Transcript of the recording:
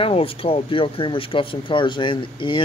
Channel is called Dale Kramer's Custom Cars and